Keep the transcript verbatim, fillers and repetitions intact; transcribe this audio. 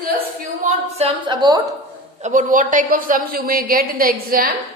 Few more sums about, about what type of sums you may get in the exam.